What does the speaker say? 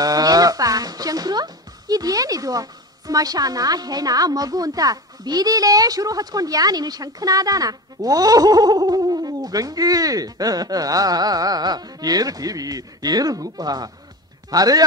ಏನಪ್ಪ ಶಂಕ್ರು, ಇದೇನಿದು? ಸ್ಮಶಾನ, ಹೆಣ, ಮಗು ಅಂತ ಬೀದಿಲೇ ಶುರು ಹಚ್ಕೊಂಡ್ಯಾ ನೀನು ಶಂಖನಾದಾನ? ಓಹೋ ಗಂಗಿ, ಏನು ಟಿವಿ, ಏನು ರೂಪ, ಹರೆಯ.